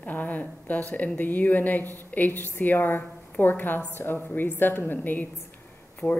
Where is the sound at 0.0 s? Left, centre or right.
Left.